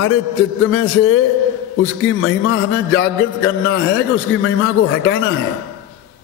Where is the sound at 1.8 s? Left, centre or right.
Left.